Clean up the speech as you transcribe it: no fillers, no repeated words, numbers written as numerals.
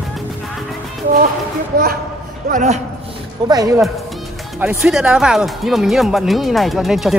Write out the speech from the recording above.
Ô, tiếc quá các bạn ơi. Có vẻ như là bạn ấy suýt đã đá vào rồi, nhưng mà mình nghĩ là bạn nữ như này thì bạn nên cho thêm.